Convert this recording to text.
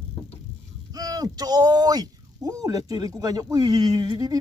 Coy. Lihat cuy lingkungannya. Wih.